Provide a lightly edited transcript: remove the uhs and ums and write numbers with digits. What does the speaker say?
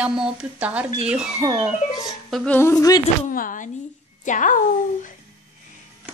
Più tardi o comunque domani. Ciao!